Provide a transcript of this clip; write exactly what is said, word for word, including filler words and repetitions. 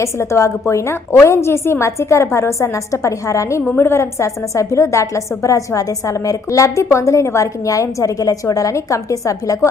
కేసులతో ఆగిపోయిన ఓఎన్జీసీ మత్స్యకార భరోసా నష్టపరిహారాన్ని ముమ్మిడివరం శాసనసభ్యులు దాట్ల సుబ్బరాజు ఆదేశాల మేరకు లబ్ధి పొందలేని వారికి న్యాయం జరిగేలా చూడాలని కమిటీ సభ్యులకు.